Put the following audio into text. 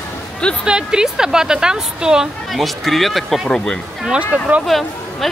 Тут стоит 300 бат, а там 100. Может, креветок попробуем? Может, попробуем.